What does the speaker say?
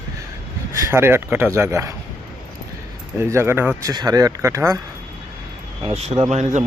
8.5 কাঠা জায়গা। এই জায়গাটা হচ্ছে 8.5 কাঠা। আর সেনাবাহিনী যে।